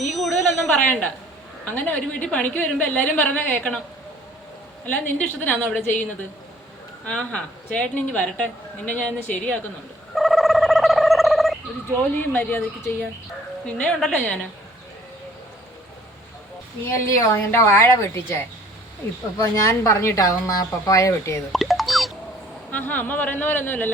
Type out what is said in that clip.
നീ കൂടുതലൊന്നും പറയണ്ട. അങ്ങനെ ഒരു വീട്ടിൽ പണിക്ക് വരുമ്പോൾ എല്ലാവരും പറയുന്ന കേൾക്കണം. അല്ല നിന്റെ ഇഷ്ടത്തിനാണോ അവിടെ ചെയ്യുന്നത്? ആഹാ, ചേട്ടൻ ഇനി വരട്ടെ, നിന്നെ ഞാൻ ഇന്ന് ശരിയാക്കുന്നുണ്ട്. ഒരു ജോലിയും മര്യാദയ്ക്ക് ചെയ്യാൻ നിന്നെ ഉണ്ടല്ലോ ഞാൻ. നീ അല്ലയോ എന്റെ വാഴ വെട്ടിച്ചേ? ഇപ്പൊ ഞാൻ പറഞ്ഞിട്ടാവുന്ന ആ പപ്പായ വെട്ടിയത്. ആഹാ, അമ്മ പറയുന്ന പോലെ ഒന്നുമല്ലല്ലോ.